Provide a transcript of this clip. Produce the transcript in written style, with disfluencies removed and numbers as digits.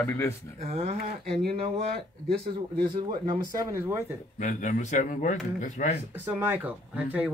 Be listening. Uh-huh. And you know what? This is what number 7 is worth it. Number 7 is worth it. That's right. So, Michael, I tell you.